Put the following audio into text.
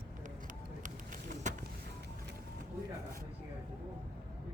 보이라가 거시가지고.